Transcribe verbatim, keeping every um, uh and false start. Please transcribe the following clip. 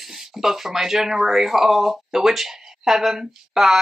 Book from my January haul, The Witch Heaven by